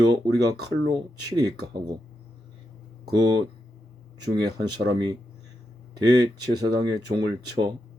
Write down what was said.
우리가 칼로 치리이까 하고 그 중에 한 사람이 대제사장의 종을 쳐.